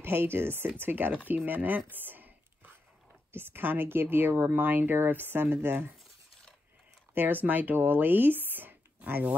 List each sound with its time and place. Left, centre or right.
0.0 s speech: right
1.9 s a sound: right
3.3 s speech: right
7.2 s speech: right